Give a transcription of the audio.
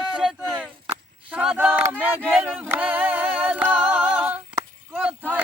সাদা মেঘের ভেলা কোথায়?